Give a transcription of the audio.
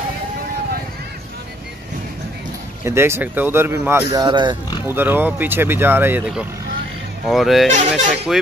ये देख सकते हो उधर भी माल जा रहा है, उधर वो पीछे भी जा रहा है, ये देखो। और इनमें से कोई।